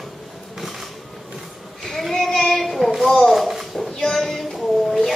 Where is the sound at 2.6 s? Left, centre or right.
Centre.